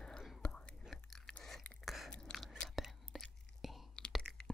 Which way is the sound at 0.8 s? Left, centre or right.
Centre.